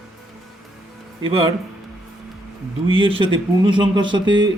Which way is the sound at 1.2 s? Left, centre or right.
Centre.